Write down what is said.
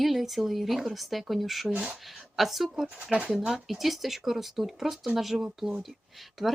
Цілий рік росте конюшина, а цукор, рафінад і тістечко ростуть просто на живоплоті.